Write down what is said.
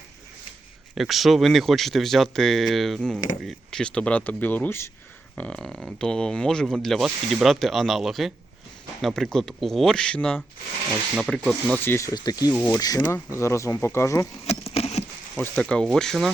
Якщо ви не хочете взяти, ну, чисто брати Білорусь, то можемо для вас підібрати аналоги. Наприклад, Угорщина. Ось, наприклад, у нас є ось такі Угорщина. Зараз вам покажу. Ось така Угорщина.